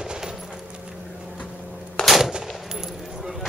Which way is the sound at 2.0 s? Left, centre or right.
Centre.